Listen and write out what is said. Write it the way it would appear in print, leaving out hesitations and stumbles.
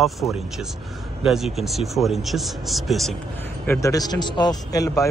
Of 4 inches. Guys, you can see 4 inches spacing. At the distance of L by